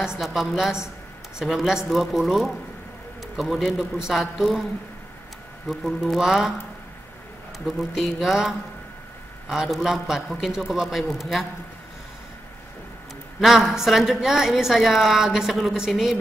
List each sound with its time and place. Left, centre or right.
0.2 s a woman's voice: centre
5.7 s a woman's voice: centre
7.5 s a woman's voice: centre
13.4 s a woman's voice: centre